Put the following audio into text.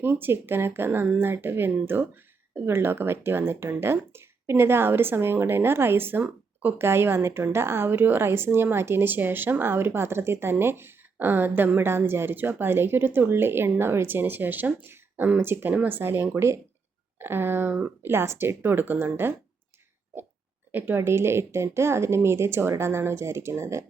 ഈ ചിക്കനൊക്കെ നന്നായിട്ട് വെന്തു, വെള്ളമൊക്കെ വറ്റി വന്നിട്ടുണ്ട്. പിന്നെ ഇത് ആ ഒരു സമയം കൊണ്ട് തന്നെ റൈസും കുക്കായി വന്നിട്ടുണ്ട്. ആ ഒരു റൈസ് ഞാൻ മാറ്റിയതിന് ശേഷം ആ ഒരു പാത്രത്തിൽ തന്നെ ദമ്മിടാമെന്ന് വിചാരിച്ചു. അപ്പോൾ അതിലേക്ക് ഒരു തുള്ളി എണ്ണ ഒഴിച്ചതിന് ശേഷം ചിക്കനും മസാലയും കൂടി ലാസ്റ്റ് ഇട്ട് കൊടുക്കുന്നുണ്ട്. ഏറ്റവും അടിയിൽ ഇട്ടിട്ട് അതിന്റെ മീതെ ചോറിടാമെന്നാണ് വിചാരിക്കുന്നത്.